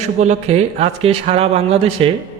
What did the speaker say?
উপলক্ষে আজকে সারা বাংলাদেশে।